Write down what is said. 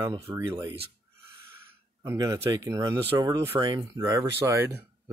With relays. I'm going to take and run this over to the frame, driver's side.